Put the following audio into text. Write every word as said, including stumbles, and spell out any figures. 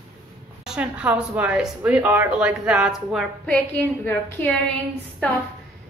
Russian housewives, we are like that. We're packing, we're carrying stuff.